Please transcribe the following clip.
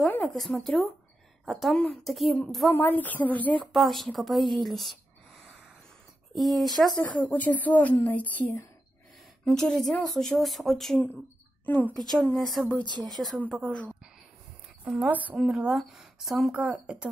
Домик и смотрю, а там такие два маленьких новорожденных палочника появились. И сейчас их очень сложно найти. Но через день случилось очень, печальное событие. Сейчас вам покажу. У нас умерла самка этого.